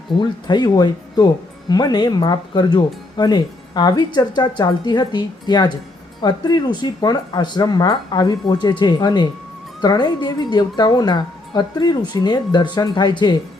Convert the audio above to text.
ભૂલ થઈ હોય તો મને માફ કરજો. અને આવી ચર્ચા ચાલતી હતી ત્યાં જ અત્રિ ઋષિ પણ આશ્રમમાં આવી પહોંચે છે અને ત્રણેય દેવી દેવતાઓના અત્રિ ઋષિને દર્શન થાય છે.